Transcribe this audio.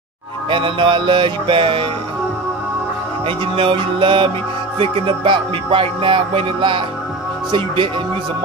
And I know I love you, babe. And you know you love me. Thinking about me right now, ain't a lie. Say you didn't use a.